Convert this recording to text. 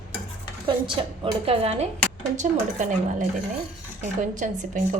కొంచెం ఉడకగానే కొంచెం ఉడకనివ్వాలి దీన్ని. ఇంకొంచెం సేపు, ఇంకో.